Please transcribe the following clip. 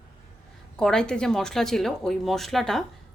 কড়াইতে যে মশলা ছিল ওই মশলাটা।